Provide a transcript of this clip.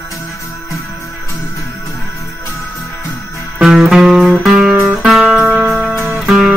(no speech)